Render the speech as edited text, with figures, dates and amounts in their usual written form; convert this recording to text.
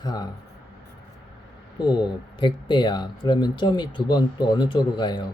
4. 또 100배야. 그러면 점이 두 번 또 어느 쪽으로 가요?